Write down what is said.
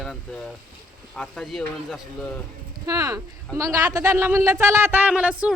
नंतर आता जेवण असलं. हा, मग आता त्यांना म्हणलं चला आता आम्हाला सोड.